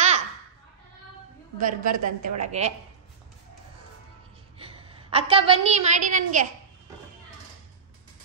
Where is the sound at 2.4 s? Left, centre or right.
Right.